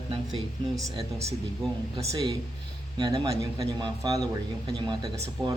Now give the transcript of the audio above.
Ng fake news etong si Digong kasi nga naman yung kanyang mga follower, yung kanyang mga taga-suporta.